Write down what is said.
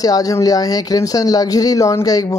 आज हम ले आए हैं crimson luxury lawn का एक।